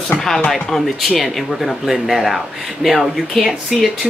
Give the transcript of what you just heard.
Some highlight on the chin, and we're going to blend that out. Now, you can't see it too